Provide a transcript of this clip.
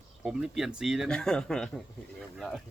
ผมนี่เปลี่ยนสีเลยนะ เริ่มละ